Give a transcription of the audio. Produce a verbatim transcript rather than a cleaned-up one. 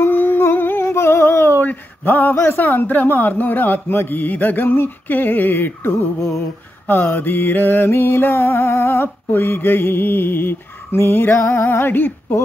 മ്പോൾ ഭാവസാന്ദ്രമാർന്നൊരാത്മഗീതകം നീ കേട്ടുവോ? ആതിര നീലാ പൊയ്കയിൽ നീരാടിപ്പോ.